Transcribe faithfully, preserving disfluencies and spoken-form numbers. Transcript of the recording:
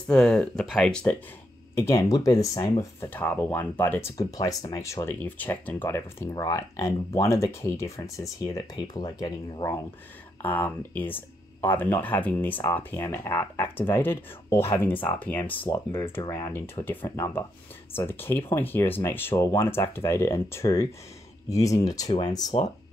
The, the page that, again, would be the same with the Futaba one, but it's a good place to make sure that you've checked and got everything right. And one of the key differences here that people are getting wrong um, is either not having this R P M out activated or having this R P M slot moved around into a different number. So the key point here is make sure, one, it's activated, and two, using the two N slot.